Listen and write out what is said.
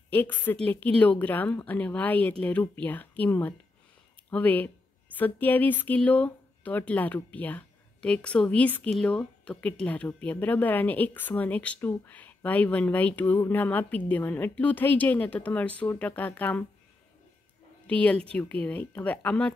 X એટલે kilogram અને Y એટલે રૂપિયા કિંમત. હવે 27 કિલો તો આટલા રૂપિયા, તો 120 કિલો તો કેટલા રૂપિયા, બરાબર? આને X1, X2, Y1, Y2 એવું નામ આપી જ દેવાનું. એટલું થઈ જાય ને તો તમારું 100% કામ રિયલ થયું કહેવાય. હવે આમાં.